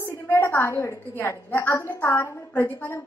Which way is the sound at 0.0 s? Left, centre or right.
Left.